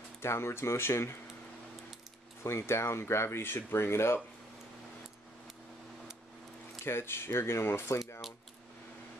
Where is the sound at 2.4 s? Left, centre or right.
Left.